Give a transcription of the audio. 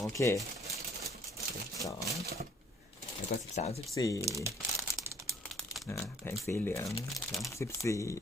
โอเค2แล้วก็13 14นะแผงสีเหลือง2 14